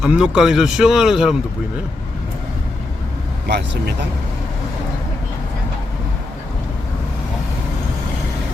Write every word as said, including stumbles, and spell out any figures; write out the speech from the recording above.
압록강에서 수영하는 사람도 보이네요. 많습니다.